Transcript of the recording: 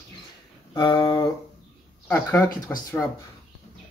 Aka kitwa strap.